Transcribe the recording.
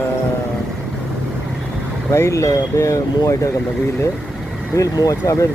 ரயிலில் அப்படியே மூவ் ஆகிட்டே இருக்கும். அந்த wheel wheel move ஆச்சு அப்படியே.